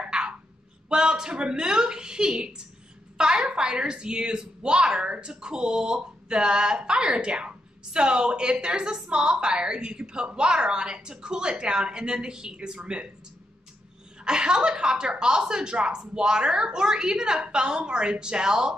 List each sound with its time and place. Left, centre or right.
0.0 s a sound: right
0.8 s speech: right
5.4 s speech: right
14.2 s speech: right